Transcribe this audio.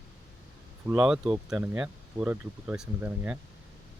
ஃபுல்லாகவே தோப்பு தானுங்க. பூரா ட்ரிப்பு கலெக்ஷன் தானுங்க.